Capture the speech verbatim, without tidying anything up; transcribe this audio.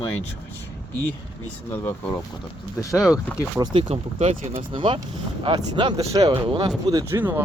Зменшувач і вісім на два коробка. Тобто дешевих таких простих комплектацій у нас нема, а ціна дешева. У нас буде джинова.